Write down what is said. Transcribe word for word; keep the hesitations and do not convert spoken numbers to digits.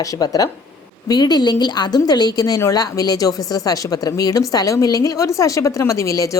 സാക്ഷ്യപത്രം. വീടില്ലെങ്കിൽ അതും തെളിയിക്കുന്നതിനുള്ള village officer സാക്ഷ്യപത്രം. വീടും സ്ഥലവും ഇല്ലെങ്കിൽ ഒരു സാക്ഷ്യപത്രം മതി വില്ലേജ്.